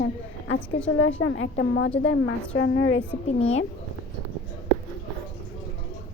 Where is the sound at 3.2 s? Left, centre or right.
Left.